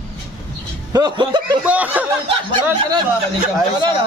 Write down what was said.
Ganon, ganon. Ayos.